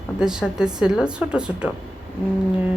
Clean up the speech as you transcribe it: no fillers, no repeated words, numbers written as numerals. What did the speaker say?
ওদের সাথে ছিল ছোট ছোট।